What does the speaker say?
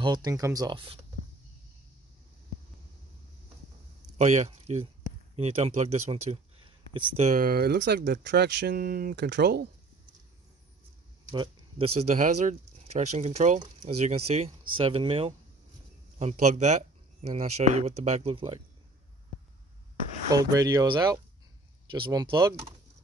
Whole thing comes off. Oh yeah, you need to unplug this one too. It looks like the traction control, but this is the hazard traction control. As you can see, 7 mil. Unplug that, and then I'll show you what the back looks like. Old radio is out, just one plug.